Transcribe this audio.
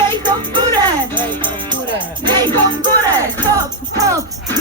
Hej, hop w górę! Hej, hop w górę! Hop, hop!